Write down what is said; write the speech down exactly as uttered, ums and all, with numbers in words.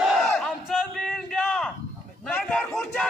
आमचं बिल द्या, नाहीतर खुर्च्या.